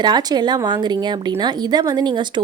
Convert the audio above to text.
திராட்சையெல்லாம் வாங்குறீங்க அப்படின்னா இதை வந்து நீங்கள்